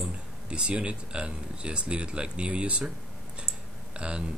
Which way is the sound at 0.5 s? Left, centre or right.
Right.